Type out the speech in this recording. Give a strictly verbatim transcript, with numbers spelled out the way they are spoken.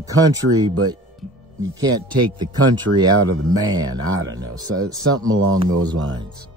Country, but you can't take the country out of the man. I don't know. So, something along those lines.